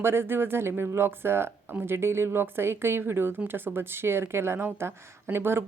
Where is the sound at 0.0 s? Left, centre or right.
Right.